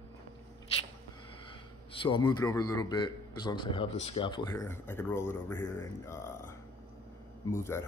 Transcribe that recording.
So I'll move it over a little bit. As long as I have the scaffold here, I can roll it over here and move that.